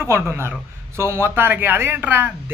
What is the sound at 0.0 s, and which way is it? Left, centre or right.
Speech, right.